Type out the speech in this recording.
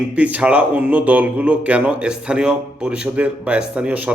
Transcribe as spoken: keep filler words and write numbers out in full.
BNP ছাড়া অন্য দলগুলো কেন স্থানীয় পরিষদের বা স্থানীয়।